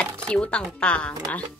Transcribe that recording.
คิ้วต่างๆนะ